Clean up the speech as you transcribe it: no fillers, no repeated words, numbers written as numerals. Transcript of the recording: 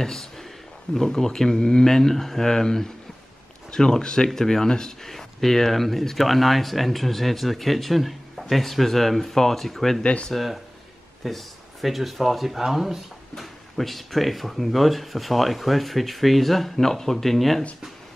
This looking mint. It's gonna look sick, to be honest. It's got a nice entrance here to the kitchen. This was 40 quid. This fridge was £40, which is pretty fucking good for 40 quid. Fridge freezer, not plugged in yet.